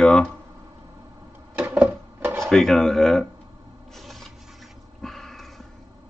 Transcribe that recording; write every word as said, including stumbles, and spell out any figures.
Go. Speaking of that.